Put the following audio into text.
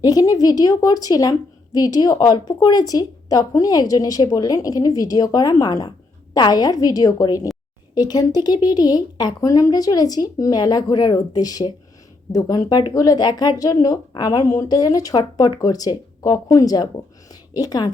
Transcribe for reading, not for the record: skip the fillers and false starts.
এখানে ভিডিও করছিলাম, ভিডিও অল্প করেছি, তখনই একজন এসে বললেন এখানে ভিডিও করা মানা, তাই আর ভিডিও করিনি। এখান থেকে বেরিয়েই এখন আমরা চলেছি মেলা ঘোরার উদ্দেশ্যে। দোকানপাটগুলো দেখার জন্য আমার মনটা যেন ছটপট করছে, কখন যাব। এই।